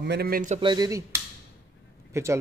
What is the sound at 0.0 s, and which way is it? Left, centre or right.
Speech, right.